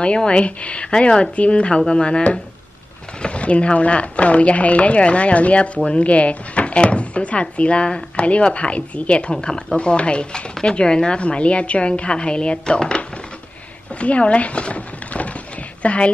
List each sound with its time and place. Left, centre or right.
0.0 s speech: left
13.9 s a woman's voice: left